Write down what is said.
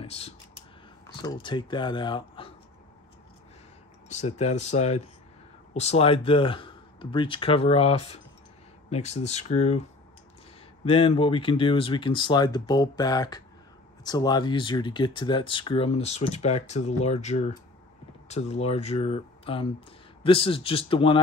So we'll take that out, set that aside. We'll slide the breech cover off next to the screw. Then what we can do is we can slide the bolt back. It's a lot easier to get to that screw. I'm going to switch back to the larger. This is just the one.